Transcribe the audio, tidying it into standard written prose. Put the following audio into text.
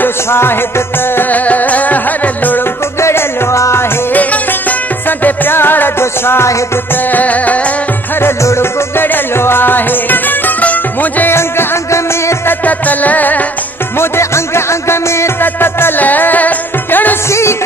جو شاهد ته هر لڙڪ ڳڙيل آهي، سندي پيار جو شاهد ته هر لڙڪ ڳڙيل آهي. منهنجي انگ انگ ۾ ته تتل، منهنجي انگ انگ ۾ ته تتل، ڄڻ سيخ.